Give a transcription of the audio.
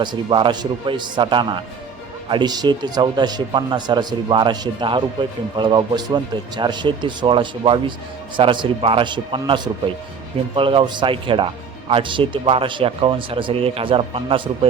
सरासरी 1200 रुपये. सटाणा 250 ते 1450, सरासरी 1210 रुपये. पिंपळगाव बसवंत 400 ते 1622, सरासरी 1250 रुपये. पिंपळगाव सायखेडा 800 ते 1251, सरासरी 1050 रुपये.